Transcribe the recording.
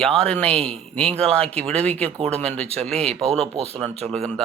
யார் என்னை நீங்களாக்கி விடுவிக்க கூடும் என்று சொல்லி பவுலப்போஸ்தலன் சொல்லுகின்றார்.